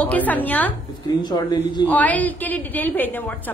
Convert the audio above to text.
Okay Samiya, screenshot ले लीजिए। Oil के लिए डिटेल भेज दें व्हाट्सएप।